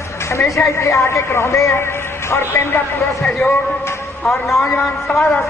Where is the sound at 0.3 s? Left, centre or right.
Left.